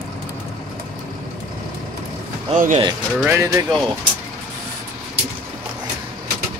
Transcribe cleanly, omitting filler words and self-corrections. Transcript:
Okay, we're ready to go.